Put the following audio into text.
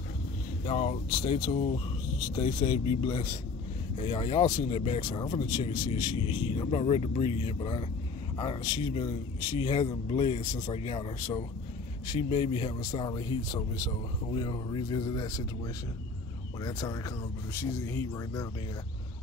Y'all stay tuned, stay safe, be blessed. And y'all seen that backside. I'm finna check and see if she in heat. I'm not ready to breed yet, but she hasn't bled since I got her, so she may be having silent heat on me. So we'll revisit that situation when that time comes. But if she's in heat right now, then